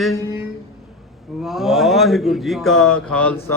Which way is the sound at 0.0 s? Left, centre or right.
Centre.